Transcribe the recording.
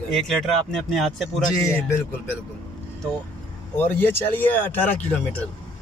1 litre आपने अपने हाथ से पूरा किया है? बिल्कुल बिल्कुल। तो और ये चली है 18 किलोमीटर।